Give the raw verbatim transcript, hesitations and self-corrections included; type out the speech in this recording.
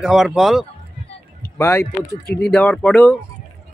খাওয়ার ফল ভাই, প্রচুর চিনি দেওয়ার পরেও।